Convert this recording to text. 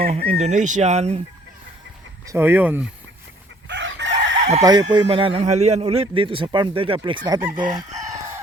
Indonesian. So yun. At tayo po ay manananghalian ulit dito sa farm. Teka, flex natin to.